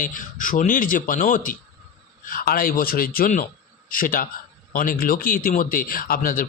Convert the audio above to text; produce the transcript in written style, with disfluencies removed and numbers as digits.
শনির যে পনৌতি 2.5 বছরের জন্য, সেটা অনেক লোকই ইতিমধ্যে আপনাদের।